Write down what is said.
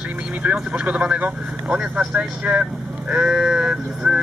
Imitujący poszkodowanego. On jest na szczęście w